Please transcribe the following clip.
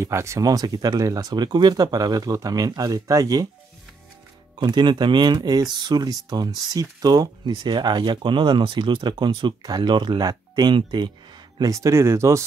Action. Vamos a quitarle la sobrecubierta para verlo también a detalle. Contiene también su listoncito. Dice Ayako Noda nos ilustra con su calor latente. La historia de dos